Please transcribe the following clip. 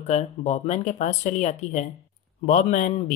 कर बॉबमैन के पास चली आती है। बॉबमैन।